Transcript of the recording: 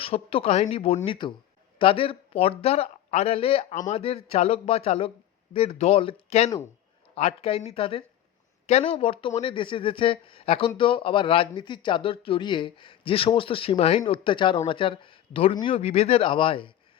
সত্য কাহিনী বর্ণিত, তাদের পর্দার আড়ালে আমাদের চালক বা চালকদের দল কেন আটকায়নি তাদের? কেন বর্তমানে দেশে দেশে এখন তো আবার রাজনীতির চাদর চড়িয়ে যে সমস্ত সীমাহীন অত্যাচার অনাচার ধর্মীয় বিভেদের আবায়।